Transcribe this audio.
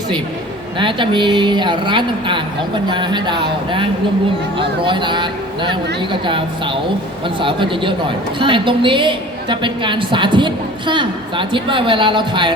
10นะจะมีร้านต่างๆของปัญญาห้าดาวนะร่วมๆ100ร้านนะวันนี้ก็จะเสาร์วันเสาร์ก็จะเยอะหน่อย ค่ะ แต่ตรงนี้จะเป็นการสาธิต ค่ะ สาธิตว่าเวลาเราถ่าย